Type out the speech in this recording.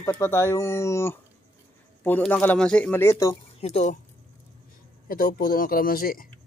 Lipat pa tayong puno ng kalamansi. Maliit oh. Ito. Ito puno ng kalamansi.